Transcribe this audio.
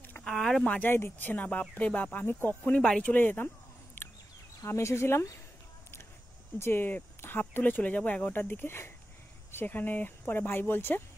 আর মাজায় দিচ্ছে না, বাপরে বাপ। আমি কখনই বাড়ি চলে যেতাম। আমি এসেছিলাম যে হাফ তুলে চলে যাবো 11টার দিকে, সেখানে পরে ভাই বলছে।